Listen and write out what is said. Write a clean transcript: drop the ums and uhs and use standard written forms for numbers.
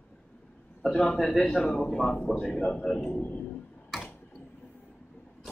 8番線電車が動きます。ご注意ください。